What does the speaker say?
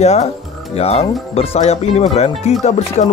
Ya, yang bersayap ini my friend, kita bersihkan.